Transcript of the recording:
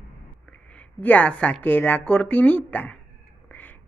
Ya saqué la cortinita.